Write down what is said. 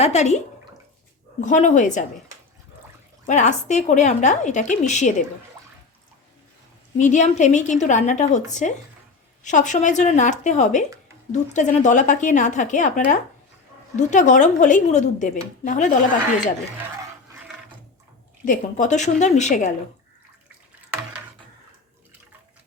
তাড়াতাড়ি ঘন হয়ে যাবে। এবার আস্তে করে আমরা এটাকে মিশিয়ে দেব। মিডিয়াম ফ্লেমেই কিন্তু রান্নাটা হচ্ছে। সব সময়ের জন্য নাড়তে হবে, দুধটা যেন দলা পাকিয়ে না থাকে। আপনারা দুধটা গরম হলেই গুঁড়ো দুধ দেবেন, না হলে দলা পাকিয়ে যাবে। দেখুন কত সুন্দর মিশে গেল।